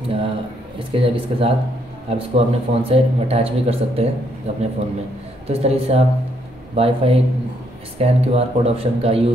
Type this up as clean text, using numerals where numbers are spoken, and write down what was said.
इसके साथ आप इसको अपने फ़ोन से अटैच भी कर सकते हैं अपने फ़ोन में। तो इस तरीके से आप wifi scan QR code option का यूज़।